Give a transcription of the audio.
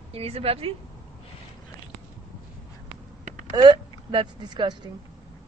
You need some Pepsi? That's disgusting.